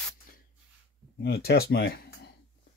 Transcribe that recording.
I'm going to test my